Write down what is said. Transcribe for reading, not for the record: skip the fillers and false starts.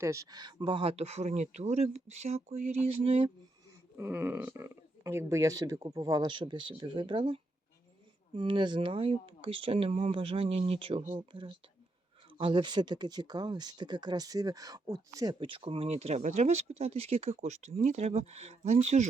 теж багато фурнітури всякої різної. Якби я собі купувала, що б я собі вибрала? Не знаю, поки що нема бажання нічого обирати. Але все таке цікаве, все таке красиве. От цепочку мені треба. Треба спитати, скільки коштує. Мені треба ланцюжок.